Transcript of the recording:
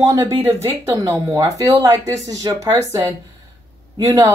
Want to be the victim no more. I feel like this is your person,